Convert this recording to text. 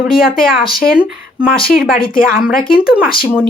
বাদুড়িয়াতে আসেন মাসির বাড়িতে, আমরা কিন্তু মাসিমণি।